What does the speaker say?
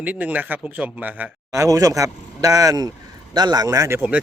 นิดนึงนะครับคุณผู้ชมมาฮะมาคุณผู้ชมครับด้านหลังนะ เดี๋ยวผมจะ